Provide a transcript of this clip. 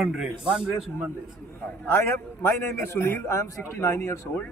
One race. One race, human race. My name is Sunil. I am 69 years old.